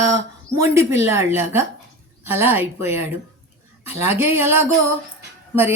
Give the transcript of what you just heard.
మొండి పిల్లాడిలాగా అలా అయిపోయాడు. అలాగే ఎలాగో మరి.